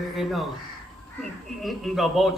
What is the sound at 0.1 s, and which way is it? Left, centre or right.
Speech, centre.